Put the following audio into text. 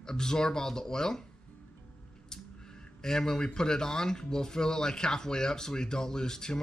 absorb all the oil. And when we put it on, we'll fill it like halfway up so we don't lose too